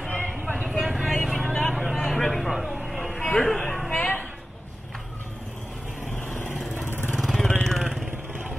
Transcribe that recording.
You can pay with that. Credit card. Really? See you later.